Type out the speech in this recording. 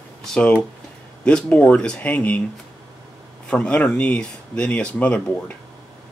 So this board is hanging from underneath the NES motherboard.